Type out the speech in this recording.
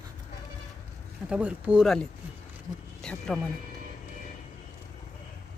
आता भरपूर आलेत मोठ्या प्रमाणात.